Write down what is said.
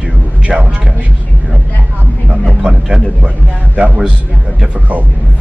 Do challenge caches, you know, not no pun intended, but that was a difficult.